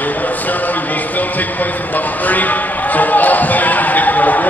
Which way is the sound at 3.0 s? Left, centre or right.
Left.